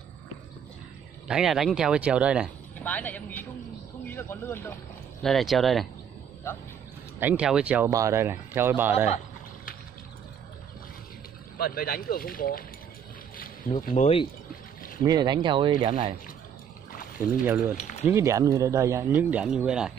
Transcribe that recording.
Đánh là đánh theo cái chiều đây này. Cái bãi này em nghĩ không nghĩ là có lươn đâu. Đây này, chiều đây này. Đó. Đánh theo cái chiều bờ đây này, theo cái bờ đây. Bẩn về đánh thường không có. Nước mới. Mới này đánh theo cái điểm này thì mới nhiều luôn. Những cái điểm như đây nhá, những điểm như thế này.